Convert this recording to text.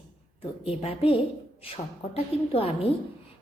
তো এভাবে সবকটা কিন্তু আমি